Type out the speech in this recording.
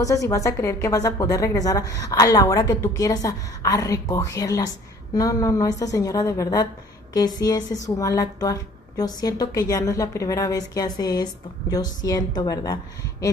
Cosas y vas a creer que vas a poder regresar a la hora que tú quieras a recogerlas. No, no, no, esta señora de verdad que sí, ese es su mal actuar. Yo siento que ya no es la primera vez que hace esto. Yo siento, ¿verdad?